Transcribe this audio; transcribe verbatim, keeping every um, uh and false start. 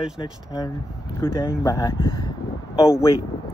Guys next time. Good dang, bye. Oh, wait.